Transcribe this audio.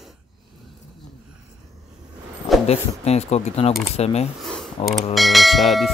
आप देख सकते हैं इसको कितना गुस्से में, और शायद।